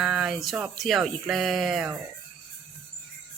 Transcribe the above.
ชอบเที่ยวอีกแล้ว